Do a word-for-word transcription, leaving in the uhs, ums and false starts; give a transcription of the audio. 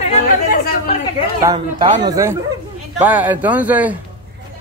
Está, no sé. Vaya, entonces.